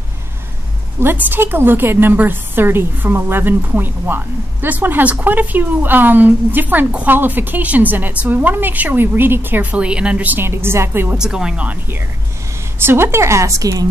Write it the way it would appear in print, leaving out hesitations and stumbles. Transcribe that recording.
Let's take a look at number 30 from 11.1. This one has quite a few different qualifications in it, so we want to make sure we read it carefully and understand exactly what's going on here. So what they're asking